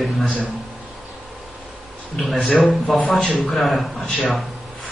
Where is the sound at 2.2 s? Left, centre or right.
Centre.